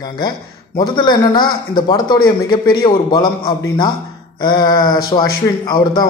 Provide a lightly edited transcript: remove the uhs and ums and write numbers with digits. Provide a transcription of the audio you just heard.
மொத்தத்தில் என்னென்னா இந்த படத்தோடைய மிகப்பெரிய ஒரு பலம் அப்படின்னா ஸோ அஸ்வின் அவர் தான்.